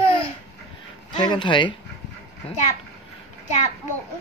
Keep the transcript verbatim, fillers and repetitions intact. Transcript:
Thấy con thấy. Chạp chạp bụng.